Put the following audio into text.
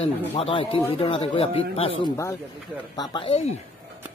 Mga team leader natin Kuya Pete Pasumbal, Papa A.